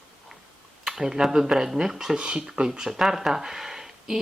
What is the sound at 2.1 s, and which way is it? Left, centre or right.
Speech, right.